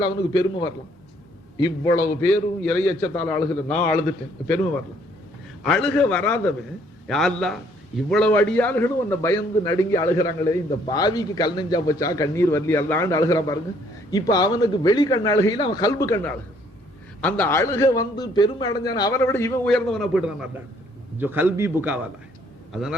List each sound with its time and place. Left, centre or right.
0.0 s a man's voice: centre
5.6 s a man's voice: centre